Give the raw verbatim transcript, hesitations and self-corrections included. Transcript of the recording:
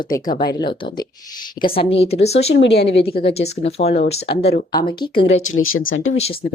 తెగ వైరల్ అవుతోంది. ఇక సన్నిహితులు, సోషల్ మీడియాని వేదికగా చేసుకున్న ఫాలోవర్స్ అందరూ ఆమెకి కంగ్రాచులేషన్స్ అంటూ విషెస్.